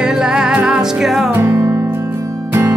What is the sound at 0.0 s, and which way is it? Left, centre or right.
Music, centre.